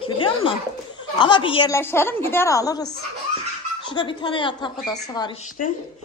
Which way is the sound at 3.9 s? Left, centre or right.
Centre.